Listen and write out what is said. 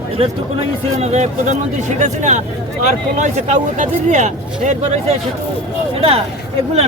এদের তো কোনো ছিল না যে প্রধানমন্ত্রী শেখ হাসিনা আর পোলা হয়েছে কাউকে কাদের, এরপর হয়েছে সেতু, এটা এগুলা।